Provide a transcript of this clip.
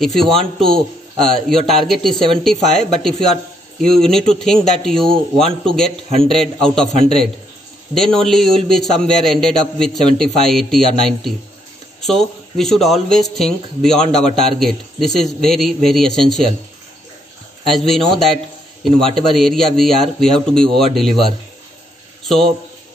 If you want to, your target is 75, but if you are, you need to think that you want to get 100 out of 100, then only you will be somewhere ended up with 75, 80 or 90. So we should always think beyond our target. This is very, very essential. As we know that in whatever area we are, we have to be over deliver. So